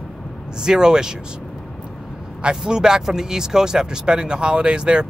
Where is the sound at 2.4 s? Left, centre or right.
Centre.